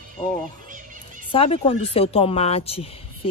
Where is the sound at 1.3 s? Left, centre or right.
Centre.